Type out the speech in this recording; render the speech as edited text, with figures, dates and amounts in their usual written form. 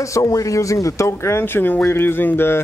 So we're using the torque wrench and we're using the